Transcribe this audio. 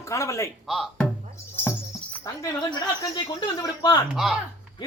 காணவில்லை. தங்கை மகன் விடாக்கஞ்சை கொண்டு வந்து விடுப்பான்.